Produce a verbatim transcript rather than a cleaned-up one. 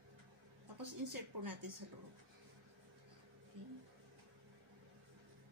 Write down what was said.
Tapos, insert po natin sa loob. Okay.